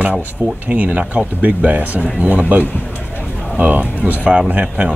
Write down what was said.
When I was 14, and I caught the big bass in it and won a boat. It was a 5.5 pounder.